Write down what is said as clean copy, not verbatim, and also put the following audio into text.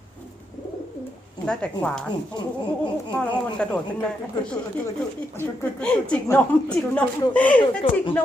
ได้แต่ขวา พ่อแล้วว่ามันกระโดดขึ้นมา จิกนมจิกนม จิกนม